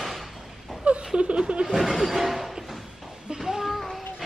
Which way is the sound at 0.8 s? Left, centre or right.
Right.